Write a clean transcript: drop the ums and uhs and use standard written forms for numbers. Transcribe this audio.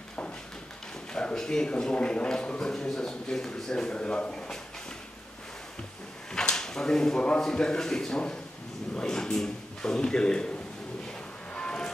Dacă știe că în 2019 se scutește biserica de la Comă. Așa din informații, cred că știți, nu? Noi, din părintele.